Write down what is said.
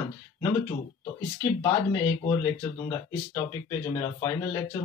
Number 2, तो इसके बाद मैं एक और लेक्चर दूंगा इस टॉपिक पे जो मेरा फाइनल लेक्चर।